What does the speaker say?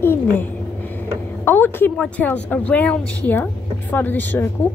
In there. I would keep my towels around here, in front of this circle.